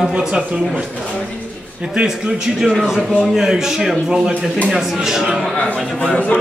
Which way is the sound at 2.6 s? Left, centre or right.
Centre.